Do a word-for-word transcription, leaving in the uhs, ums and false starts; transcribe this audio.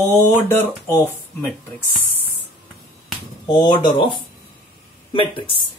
Order of matrix. Order of matrix.